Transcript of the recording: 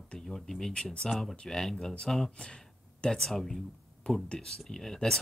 your dimensions are, what your angles are. That's how you put this. Yeah, that's